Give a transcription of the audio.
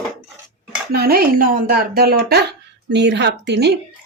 ನಾನು ಇನ್ನೂ ಒಂದು ಅರ್ಧ ಲೋಟ ನೀರು ಹಾಕ್ತೀನಿ.